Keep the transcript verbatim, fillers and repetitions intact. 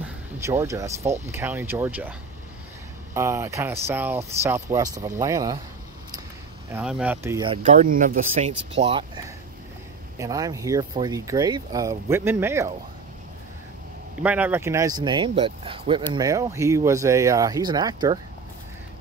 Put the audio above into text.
Georgia. That's Fulton County, Georgia. Uh, kind of south, southwest of Atlanta. And I'm at the uh, Garden of the Saints plot, and I'm here for the grave of Whitman Mayo. You might not recognize the name, but Whitman Mayo, he was a, uh, he's an actor.